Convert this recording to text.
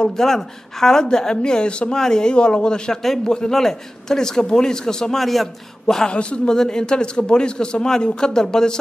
Howlgalaan xaaladda amniga ee Soomaaliya iyagoo la wada shaqeyn buuxda la leh taliska booliiska Soomaaliya. Waxaa xusud mudan in taliska booliiska Soomaaliya uu ka dalbaday.